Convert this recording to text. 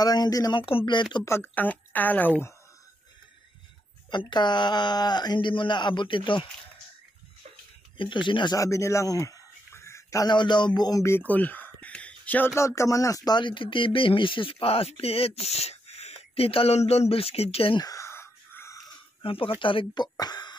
Parang hindi naman kumpleto pag ang araw. Pagka hindi mo naabot ito. Ito sinasabi nilang tanaw daw buong Bicol. Shout out Kamanas Baliti TV, Mrs. Paas PH, Tita London, Bill's Kitchen. Napakatarik po.